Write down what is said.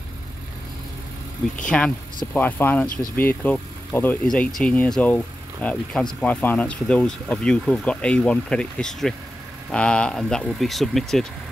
We can supply finance for this vehicle, although it is 18 years old. We can supply finance for those of you who have got A1 credit history, and that will be submitted.